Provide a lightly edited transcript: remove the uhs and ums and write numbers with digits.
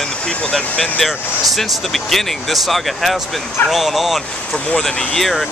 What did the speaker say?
And the people that have been there since the beginning. This saga has been drawn on for more than a year.